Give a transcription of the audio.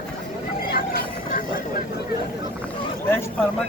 Beş parmak.